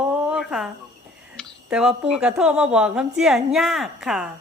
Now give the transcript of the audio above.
ค่ะ แต่ว่าปู่ก็โทรมาบอกน้ำเชี่ยยากค่ะ